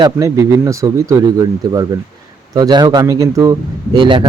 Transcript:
আপনি বিভিন্ন ছবি তৈরি করে নিতে পারবেন। তো যাই হোক, আমি কিন্তু এই লেখা।